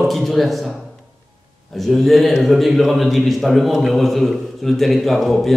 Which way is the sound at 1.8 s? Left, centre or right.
Centre.